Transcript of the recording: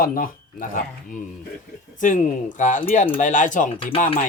เนาะนะครับ ซึ่งกะเลี่ยนหลาย ๆ ช่องที่มาใหม่